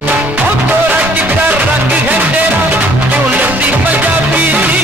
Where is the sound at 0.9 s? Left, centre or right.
Right.